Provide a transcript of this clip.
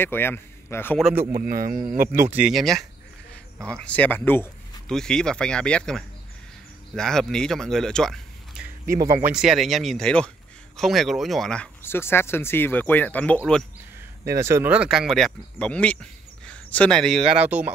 Của em và không có đâm đụng một ngập nụt gì anh em nhé. Đó, xe bản đủ túi khí và phanh ABS cơ mà. Giá hợp lý cho mọi người lựa chọn. Đi một vòng quanh xe thì anh em nhìn thấy rồi, không hề có lỗi nhỏ nào, xước sát sơn si vừa quay lại toàn bộ luôn. Nên là sơn nó rất là căng và đẹp, bóng mịn. Sơn này thì gara auto Mạo.